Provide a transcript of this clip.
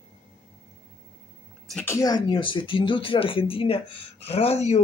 ¿De qué año es esta industria argentina? Radio.